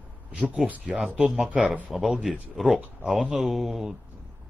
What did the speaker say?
Жуковский, Антон Макаров, обалдеть, рок. А он.